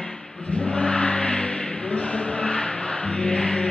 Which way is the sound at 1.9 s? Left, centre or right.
Left.